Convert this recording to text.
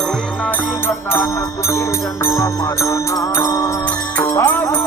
हे नारी गता न तुझे जन्म मरण. भाव.